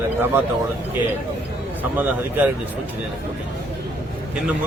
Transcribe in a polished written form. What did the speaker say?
ಕ್ರಮ ತಗೊಳ್ಳೋದಕ್ಕೆ ಸಂಬಂಧ ಅಧಿಕಾರಿಗಳಿಗೆ ಸೂಚನೆಯನ್ನು ಕೊಟ್ಟಿದ್ದಾರೆ. ಇನ್ನು.